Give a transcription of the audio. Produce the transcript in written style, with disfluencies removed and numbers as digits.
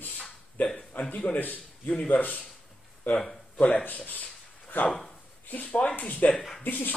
That Antigone's universe collapses. How? His point is that this is